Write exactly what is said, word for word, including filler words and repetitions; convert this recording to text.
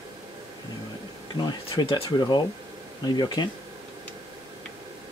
Anyway, can I thread that through the hole? Maybe I can.